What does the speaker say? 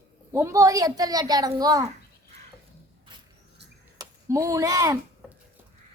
9 எத்தனை தட்டு அடங்கும்? 3.